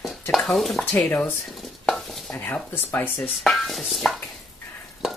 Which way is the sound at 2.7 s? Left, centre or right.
Left.